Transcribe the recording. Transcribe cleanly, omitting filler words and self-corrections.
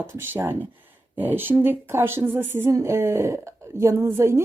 Atmış yani. Şimdi karşınıza sizin yanınıza.